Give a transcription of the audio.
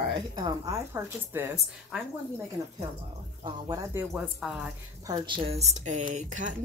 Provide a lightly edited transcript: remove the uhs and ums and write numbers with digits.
I purchased this. I'm going to be making a pillow. What I did was I purchased a cotton